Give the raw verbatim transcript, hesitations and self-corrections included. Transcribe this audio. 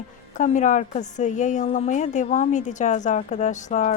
kamera arkası yayınlamaya devam edeceğiz arkadaşlar.